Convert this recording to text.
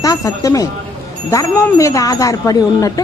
సత్యమే, ధర్మం మీద ఆధారపడి ఉన్నట్టు.